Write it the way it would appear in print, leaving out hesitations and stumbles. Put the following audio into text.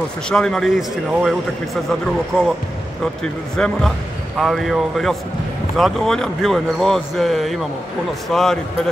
Se šalim, ali je istina, ovo je utakmica za drugo kolo protiv Zemuna, ali ja sam zadovoljan, bilo je nervoze, imamo puno stvari,